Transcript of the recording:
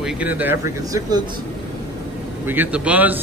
We get into African cichlids, we get the buzz.